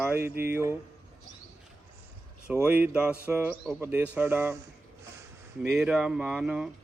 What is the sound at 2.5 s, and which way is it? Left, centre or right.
Speech, centre.